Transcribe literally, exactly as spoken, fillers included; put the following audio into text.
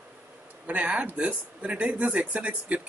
When I add this, when I take this x and x get